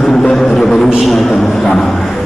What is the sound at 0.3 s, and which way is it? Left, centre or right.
Music, centre.